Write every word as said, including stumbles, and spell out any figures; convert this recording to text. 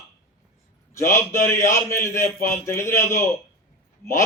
ಜವಾಬ್ದಾರಿ ಯಾರ ಮೇಲಿದೆಯಪ್ಪ ಅಂತ ಹೇಳಿದ್ರೆ ಅದು.